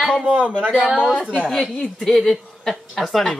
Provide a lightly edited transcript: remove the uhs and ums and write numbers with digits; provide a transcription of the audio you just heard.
Come on, man. I got most of that. You did it. That's not even.